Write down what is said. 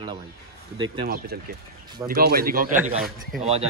भाई। तो देखते हैं वहाँ पे चल के। दिखाओ भाई, दिखाओ क्या दिखाओ, आवाज़।